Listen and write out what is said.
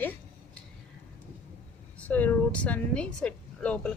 So ఈ roots అన్నీ set లోపల.